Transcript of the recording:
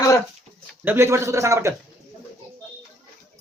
बरं, WH वर्डचं सूत्र सांगा पटकन.